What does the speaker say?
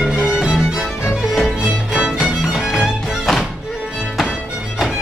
(no speech)